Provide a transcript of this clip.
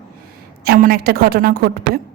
এমন একটা ঘটনা ঘটবে।